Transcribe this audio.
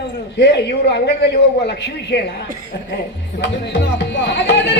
ಏ, ಇವರು ಅಂಗಣದಲ್ಲಿ ಹೋಗುವ ಲಕ್ಷ್ಮೀ ಶೇಳ. ಅದು ನಿನ್ನ ಅಪ್ಪ. ಹಾಗಾದರೆ.